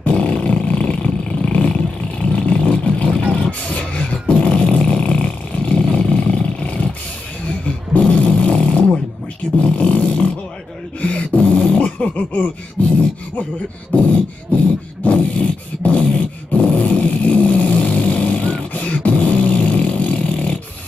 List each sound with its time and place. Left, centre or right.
0.0 s roar: left
2.3 s vehicle: left
7.9 s a sound: left
13.9 s beatboxing: left
15.0 s a sound: left
16.5 s vehicle: left